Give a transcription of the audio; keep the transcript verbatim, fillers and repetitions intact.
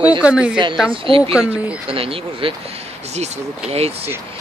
Коконы, там коконы. Коконы, они уже здесь вылупляются.